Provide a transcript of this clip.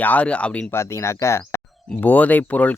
யார் அப்படின்னு பார்த்தீங்கன்னாக்கா, போதைப் பொருள்.